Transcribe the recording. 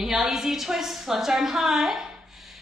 Inhale, easy twist, left arm high.